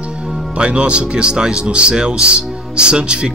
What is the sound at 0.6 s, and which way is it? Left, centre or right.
Speech, right.